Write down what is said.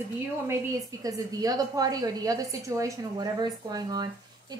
Of you, or maybe it's because of the other party or the other situation or whatever is going on. It